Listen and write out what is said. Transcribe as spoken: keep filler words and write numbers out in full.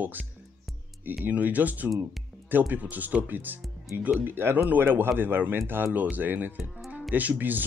You know, just to tell people to stop it. You go, I don't know whether we have environmental laws or anything. There should be.